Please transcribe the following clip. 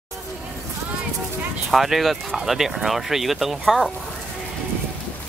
它这个塔的顶上是一个灯泡。